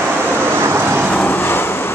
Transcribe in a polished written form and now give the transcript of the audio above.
(no speech)